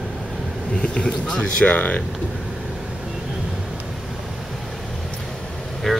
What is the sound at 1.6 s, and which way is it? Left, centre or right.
Speech, left.